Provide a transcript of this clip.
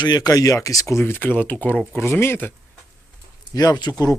Яка якість, коли відкрила ту коробку, розумієте? Я в цю коробку.